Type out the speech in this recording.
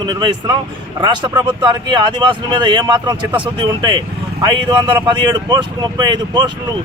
నిర్వహిస్తున్నాం. రాష్ట్ర ప్రభుత్వానికి ఆదివాసుల మీద ఏమాత్రం చిత్తశుద్ధి ఉంటే 517 పోస్టులు 35 పోస్టులు.